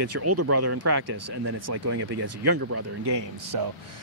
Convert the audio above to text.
Against your older brother in practice, and then it's like going up against your younger brother in games. So.